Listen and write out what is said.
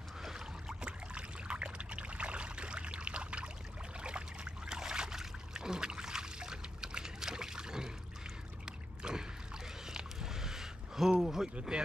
Ho, hoi.